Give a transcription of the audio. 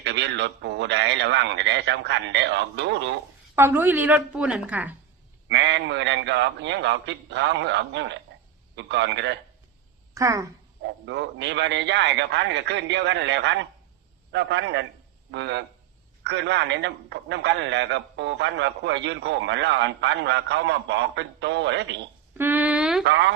ทะเบียนรถปู่ได้ระวังได้สำคัญได้ออกดูดู ออกดูอีหลีรถปูนั่นค่ะ แม่นมือนั่นก็ออกยังออก12หรือออกยังแหละจุดก่อนก็ได้ ค่ะ ออกดูนี่บาดนี้ย้ายกับพันก็ขึ้นเดียวกันแหละพันแล้วพันนั่นเบื่อขึ้นว่าเนี่ยน้ำกันแหละก็ปูพันว่าขั้วยืนโค้มมันเล่าอันพันว่าเขามาบอกเป็นโตเลยสิ อืม สอง